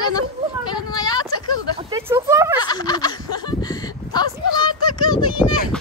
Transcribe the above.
Hera'nın ayağı takıldı. Çok zormuş. Tasmalar takıldı yine.